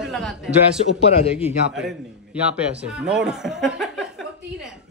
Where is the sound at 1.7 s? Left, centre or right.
Centre.